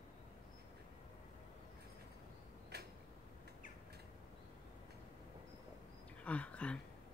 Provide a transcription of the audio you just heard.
ค่ะ